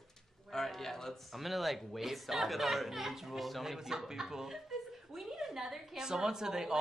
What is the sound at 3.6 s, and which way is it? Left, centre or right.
Speech, centre.